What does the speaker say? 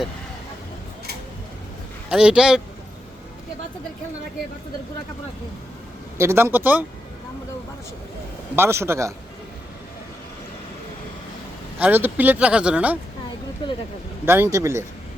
আর এটা? বাচ্চাদের খেলনা রাখে, বাচ্চাদের গুড়া কাপড় রাখে। এটার দাম কত? দাম হলো 1200 টাকা। 1200 টাকা। আর এটা তো প্লেট রাখার জন্য না? হ্যাঁ, এগুলো প্লেট রাখার জন্য। ডাইনিং টেবিলের।